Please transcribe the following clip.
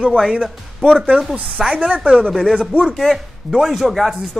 Jogou ainda, portanto, sai deletando, beleza? Porque dois jogaços estão